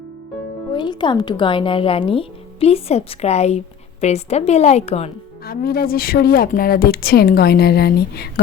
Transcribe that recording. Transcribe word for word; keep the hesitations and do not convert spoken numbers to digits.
Welcome to Goynar Rani. Please subscribe, press the bell icon. আমি রাজেশ্বরী, আপনারা দেখছেন গয়নার রানী।